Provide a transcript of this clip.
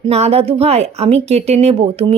না দাদু ভাই, আমি কেটে নেব, তুমি।